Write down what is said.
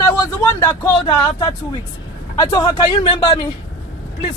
I was the one that called her after 2 weeks. I told her, "Can you remember me? Please."